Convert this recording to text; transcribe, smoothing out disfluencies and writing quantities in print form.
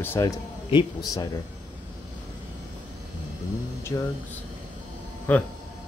Besides apple cider. Boom jugs. Huh.